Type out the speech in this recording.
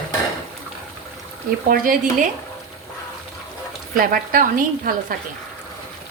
এই পর্যায়ে দিলে ফ্লেভারটা অনেক ভালো থাকে।